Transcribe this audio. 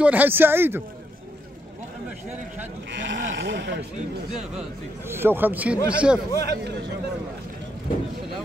الحاج سعيد 56 بزاف.